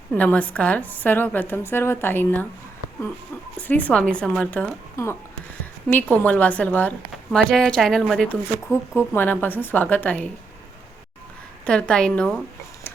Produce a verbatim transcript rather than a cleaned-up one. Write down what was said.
नमस्कार. सर्वप्रथम सर्व ताईंना श्री स्वामी समर्थ. म मी कोमल वासलवार. माझ्या या चॅनलमध्ये तुमचं खूप खूप मनापासून स्वागत आहे. तर ताईंनो.